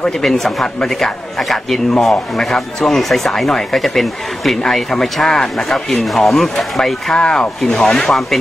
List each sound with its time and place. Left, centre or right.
0.2 s speech: centre